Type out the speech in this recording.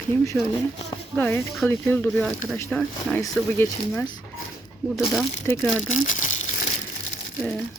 Bakayım şöyle. Gayet kaliteli duruyor arkadaşlar. Yani sıvı geçirmez. Burada da tekrardan